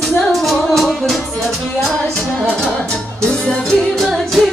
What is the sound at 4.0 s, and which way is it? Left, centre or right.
Music, centre.